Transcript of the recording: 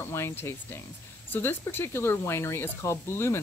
Wine tastings. So this particular winery is called